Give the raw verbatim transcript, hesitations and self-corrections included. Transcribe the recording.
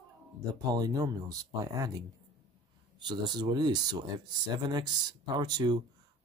the polynomials by adding. So this is what it is. So seven x power two.